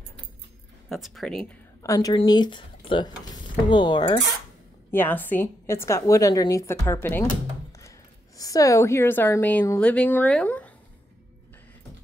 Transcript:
That's pretty. Underneath the floor. Yeah, see, it's got wood underneath the carpeting. So here's our main living room.